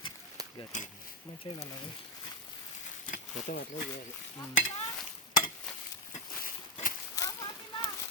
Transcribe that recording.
మంచిగా అన్నది. మొత్తం అట్లే చేయాలి.